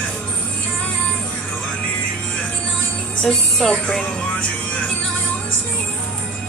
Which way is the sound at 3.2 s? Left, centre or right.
Centre.